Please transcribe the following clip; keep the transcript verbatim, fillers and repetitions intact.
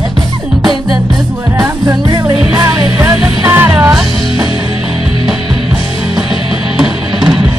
I didn't think that this would happen, really. Now it doesn't matter.